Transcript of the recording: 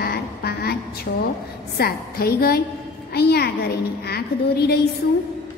4, 5, 6, 7 થઈ ગઈ. અહીંયા આગળ એની આંખ દોરી દઈશું.